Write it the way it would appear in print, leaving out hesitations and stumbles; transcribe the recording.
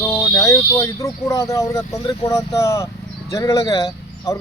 ನ್ಯಾಯಯುತವಾಗಿದ್ದರೂ ಕೂಡ ಅದು ಅವ್ರಿಗೆ ತೊಂದರೆ ಕೊಡೋಂಥ ಜನಗಳಿಗೆ. ಅವ್ರಿಗೆ.